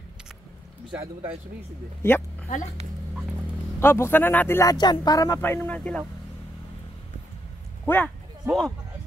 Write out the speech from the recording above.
Bisado mo tayo sumisid eh. Yep. Ala. Oh, buksan na natin lahat dyan para mapainom natin sila. Kuya, buo.